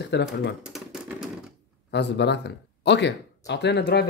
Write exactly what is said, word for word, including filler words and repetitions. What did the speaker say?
اختلاف ألوان. فاز البراثن. Okay، اعطينا driver.